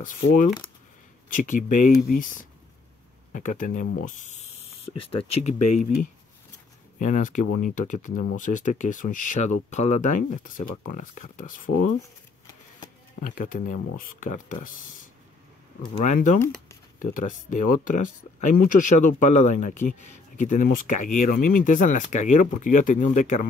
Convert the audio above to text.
Foil. Chiqui Babies. Acá tenemos esta Chiqui Baby. Vean qué bonito. Aquí tenemos este que es un Shadow Paladin. Este se va con las cartas foil. Acá tenemos cartas random de otras. Hay muchos Shadow Paladin aquí. Aquí tenemos Kagero. A mí me interesan las Kagero porque yo ya tenía un deck armado.